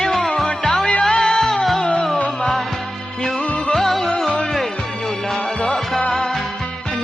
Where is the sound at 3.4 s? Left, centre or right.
Left.